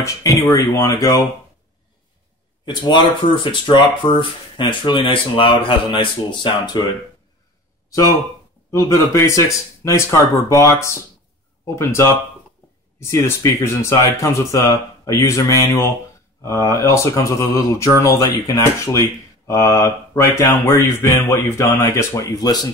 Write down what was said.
Anywhere you want to go. It's waterproof, it's drop proof, and it's really nice and loud. It has a nice little sound to it. So, a little bit of basics. Nice cardboard box. Opens up. You see the speakers inside. Comes with a user manual. It also comes with a little journal that you can actually write down where you've been, what you've done, I guess what you've listened